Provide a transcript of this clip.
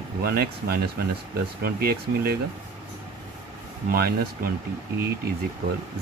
1x minus minus plus 20x मिलेगा, minus 28 is equal.